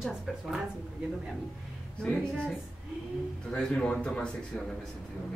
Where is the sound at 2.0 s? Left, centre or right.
Centre.